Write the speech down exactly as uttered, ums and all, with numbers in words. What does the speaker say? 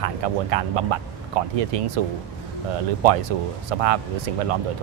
ผ่านกระบวนการบำบัดก่อนที่จะทิ้งสู่หรือปล่อยสู่สภาพหรือสิ่งแวดล้อมโดยทั่ว